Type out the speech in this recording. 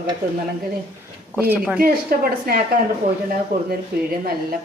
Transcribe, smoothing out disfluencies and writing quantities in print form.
തിന്നണമെങ്കിൽ എനിക്ക് ഇഷ്ടപ്പെട്ട സ്നാക്കാണ് പോയിട്ടുണ്ടെങ്കിൽ കൊടുക്കുന്നൊരു പീടിക നല്ല.